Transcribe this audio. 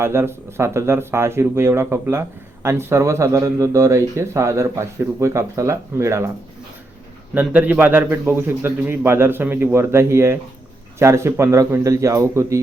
7600 रुपये एवढा खपला आणि सर्वसाधारण जो दर आहे इथे 6500 रुपये कापसाला मिळाला. नंतरची बाजारपेठ बघू शकता तुम्ही, बाजार समिती वर्धा ही आहे. 415 क्विंटलची आवक होती.